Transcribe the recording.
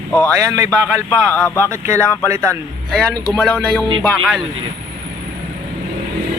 Oh, ayan, may bakal pa. Bakit kailangan palitan? Ayan, gumalaw na yung bakal.